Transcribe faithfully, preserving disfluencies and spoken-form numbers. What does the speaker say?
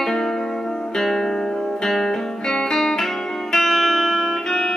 (no speech)